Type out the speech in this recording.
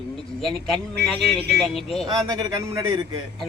எனக்கு கண் முன்னாடி இருக்குல்ல எங்கிட்ட. அந்த கண் முன்னாடி இருக்கு. அது.